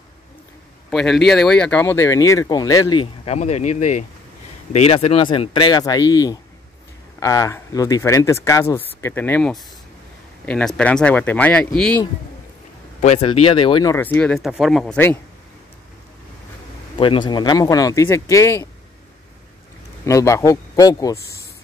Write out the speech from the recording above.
Pues el día de hoy acabamos de venir con Leslie, acabamos de venir de ir a hacer unas entregas ahí a los diferentes casos que tenemos en la Esperanza de Guatemala. Y pues el día de hoy nos recibe de esta forma José. Pues nos encontramos con la noticia que nos bajó cocos.